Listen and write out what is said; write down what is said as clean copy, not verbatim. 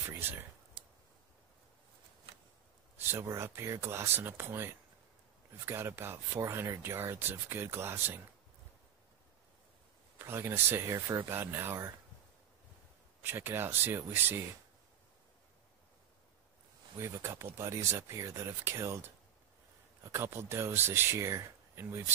Freezer. So we're up here glassing a point. We've got about 400 yards of good glassing. Probably gonna sit here for about an hour. Check it out, see what we see. We have a couple buddies up here that have killed a couple does this year, and we've